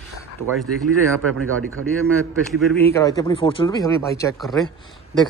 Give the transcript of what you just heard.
तो गाइस देख लीजिए यहाँ पे अपनी गाड़ी खड़ी है। मैं पिछली बार भी यहीं कराई थी अपनी फॉर्च्यूनर भी, अभी भाई चेक कर रहे हैं, देख।